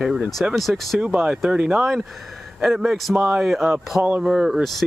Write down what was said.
Haberden 762 by 39, and it makes my polymer